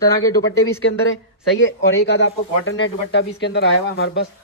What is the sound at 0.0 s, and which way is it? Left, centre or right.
Speech, centre.